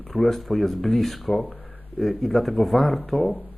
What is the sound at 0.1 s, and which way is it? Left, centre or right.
Speech, centre.